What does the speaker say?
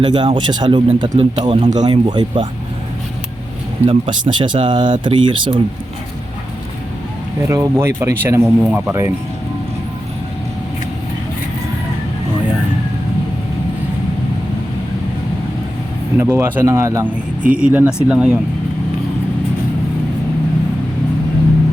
Alagaan ko siya sa loob ng 3 taon, hanggang ngayon buhay pa. Lampas na siya sa 3 years old. Pero buhay pa rin siya, namumunga pa rin. O yan. Nabawasan na nga lang, iilan na sila ngayon.